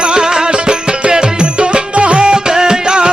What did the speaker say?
মাস, যেদিন বন্ধ হবে।